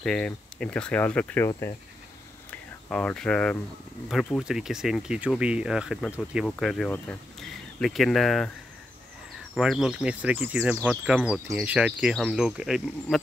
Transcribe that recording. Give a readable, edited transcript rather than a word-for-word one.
हैं, इनका ख़याल रख रहे होते हैं और भरपूर तरीके से इनकी जो भी खिदमत होती है वो कर रहे होते हैं। लेकिन हमारे मुल्क में इस तरह की चीज़ें बहुत कम होती हैं। शायद कि हम लोग।